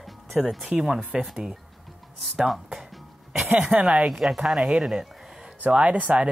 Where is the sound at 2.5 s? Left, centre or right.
Centre.